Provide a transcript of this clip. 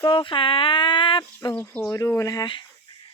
ก้ครับ โอ้โห ดูนะคะ